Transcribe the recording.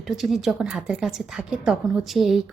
দুটো জিনিস যখন হাতের কাছে থাকে তখন হচ্ছে এই।